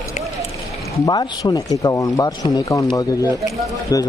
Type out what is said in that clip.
1251, 1251 ભાવ છે. જોઈ.